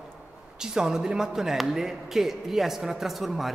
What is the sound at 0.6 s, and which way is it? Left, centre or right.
Speech, centre.